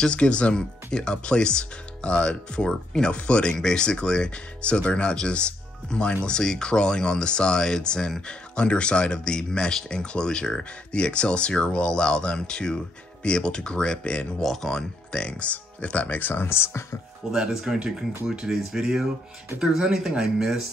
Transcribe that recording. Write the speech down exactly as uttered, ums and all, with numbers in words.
Just gives them a place uh, for, you know, footing basically, so they're not just mindlessly crawling on the sides and underside of the meshed enclosure. The Accelsior will allow them to be able to grip and walk on things, if that makes sense. Well, that is going to conclude today's video. If there's anything I missed,